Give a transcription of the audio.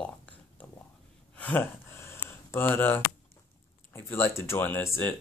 Walk the walk. But if you'd like to join this, it